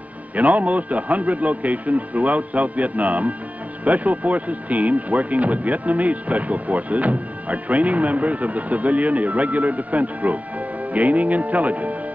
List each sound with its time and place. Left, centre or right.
0.4 s speech: right